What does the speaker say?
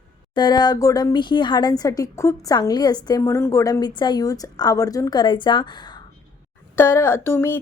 तर गोडंबी ही हाडांसाठी खूप चांगली असते, म्हणून गोडंबीचा यूज आवर्जून करायचा. तर तुम्ही.